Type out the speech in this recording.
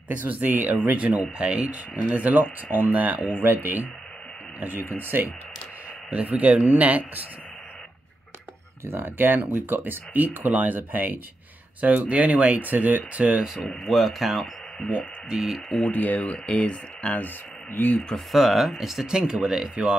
This was the original page, and there's a lot on there already, as you can see. But if we go next, do that again, we've got this equalizer page. So the only way to sort of work out what the audio is as you prefer is to tinker with it if you are.